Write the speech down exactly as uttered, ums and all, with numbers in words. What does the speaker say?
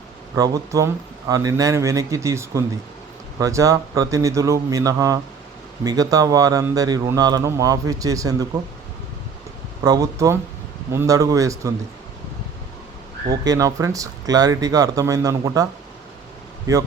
ప్రభుత్వం ఆ నిర్ణయాన్ని వెనక్కి తీసుకుంది. ప్రజాప్రతినిధులు మినహా మిగతా వారందరి రుణాలను మాఫీ చేసేందుకు ప్రభుత్వం ముందడుగు వేస్తుంది. ఓకేనా ఫ్రెండ్స్, క్లారిటీగా అర్థమైంది అనుకుంటా. ఈ యొక్క.